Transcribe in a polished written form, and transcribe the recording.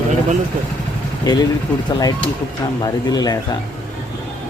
LED पुढचा light पण खूप छान भारी दिलेला आहे असा.